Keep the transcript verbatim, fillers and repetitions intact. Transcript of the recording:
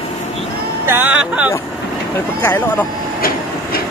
Hitam. Ada pekai elok dah.